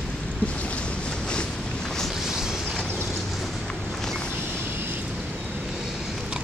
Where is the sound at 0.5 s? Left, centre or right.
Left.